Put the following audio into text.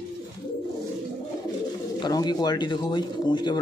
परों की क्वालिटी देखो भाई, पूंछ के।